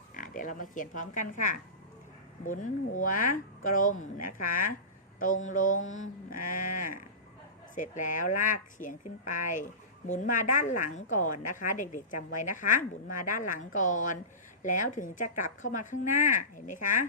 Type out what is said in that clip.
เดี๋ยวเรามาเขียนพร้อมกันค่ะ หมุนหัวกลมนะคะ ตรงลงมา เสร็จแล้วลากเฉียงขึ้นไป หมุนมาด้านหลังก่อนนะคะ เด็กๆจำไว้นะคะ หมุนมาด้านหลังก่อน แล้วถึงจะกลับเข้ามาข้างหน้าเห็นไหมคะ